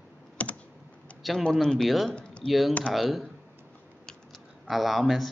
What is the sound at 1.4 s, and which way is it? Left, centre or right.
Speech, centre.